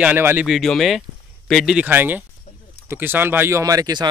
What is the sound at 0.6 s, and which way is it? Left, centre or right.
Speech, centre.